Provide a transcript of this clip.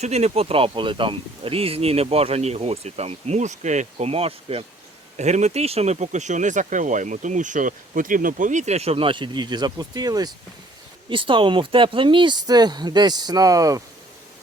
Сюди не потрапили там різні небажані гості, там мушки, комашки. Герметично ми поки що не закриваємо, тому що потрібно повітря, щоб наші дріжджі запустились. І ставимо в тепле місце десь на